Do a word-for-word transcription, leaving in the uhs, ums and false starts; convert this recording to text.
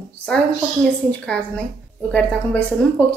Sai um pouquinho assim de casa, né? Eu quero estar conversando um pouquinho.